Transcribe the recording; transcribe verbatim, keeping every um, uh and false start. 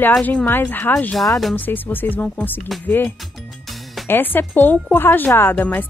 Folhagem mais rajada, não sei se vocês vão conseguir ver. Essa é pouco rajada, mas